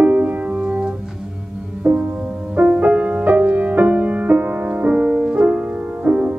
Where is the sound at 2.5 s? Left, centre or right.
Right.